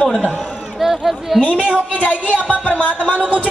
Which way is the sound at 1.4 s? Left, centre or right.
Right.